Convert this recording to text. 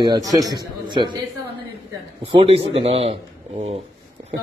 சரி சரி சரி. 4 டேஸ் தானா? ஓ.